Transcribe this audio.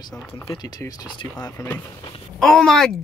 Something. 52 is just too high for me. Oh my